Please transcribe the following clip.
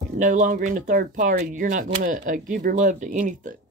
No longer in the third party. You're not going to give your love to any